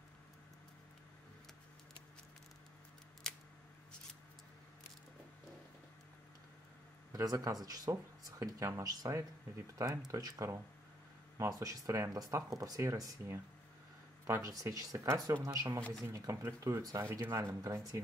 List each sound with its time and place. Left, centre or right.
3.3 s scissors: centre
7.1 s speech: right
17.0 s speech: right